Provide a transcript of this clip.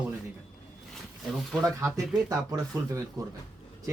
বলে নেবেন এবং প্রোডাক্ট হাতে পেয়ে তারপরে ফুল পেমেন্ট করবেন।